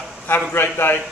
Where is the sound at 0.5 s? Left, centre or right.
Left.